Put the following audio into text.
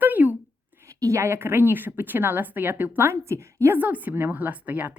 Стою. І я, як раніше починала стояти в планці, я зовсім не могла стояти.